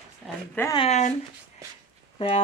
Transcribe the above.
And then